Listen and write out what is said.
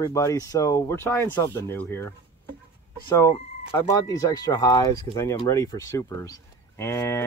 Everybody, so we're trying something new here. So I bought these extra hives because I'm ready for supers, and